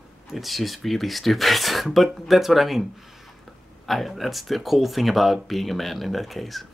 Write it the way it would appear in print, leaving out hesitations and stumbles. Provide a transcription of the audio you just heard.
It's just really stupid. But that's what I mean. That's the cool thing about being a man in that case.